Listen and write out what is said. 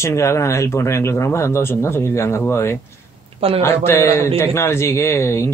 நாங்கள் ஹெல்ப் பண்ணுறோம், எங்களுக்கு ரொம்ப சந்தோஷம் தான் சொல்லியிருக்காங்க ஹுவாவே. அடுத்த டெக்னாலஜிக்கு.